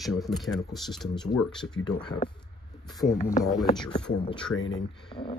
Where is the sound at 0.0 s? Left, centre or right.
Centre.